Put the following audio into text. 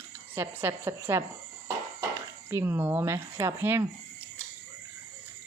แซ่บแซ่บแซ่บแซ่บ ปิ้งหมูไหมแซ่บแห้ง